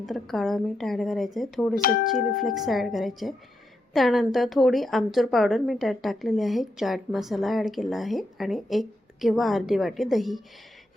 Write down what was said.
नंतर काळं मीठ ॲड करायचं आहे, थोडंसं chilli flakes add करायचे आहे. त्यानंतर थोडी आमचूर पावडर मी त्यात टाकलेली आहे, चाट मसाला ॲड केला आहे आणि एक किंवा अर्धी वाटी दही.